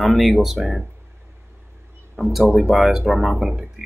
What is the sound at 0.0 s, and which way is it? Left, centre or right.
Speech, centre.